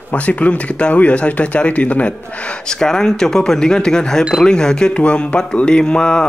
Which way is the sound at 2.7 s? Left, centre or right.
Centre.